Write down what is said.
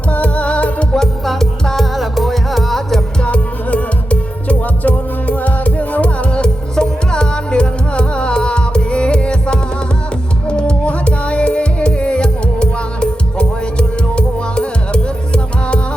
มาทุกวันตั้งตาละคอยหาแจ่มจันทร์ จวบจน ถึงวันสงกรานต์เดือน5เมษา หัวใจ ยังห่วงคอยจนลวงพฤษภา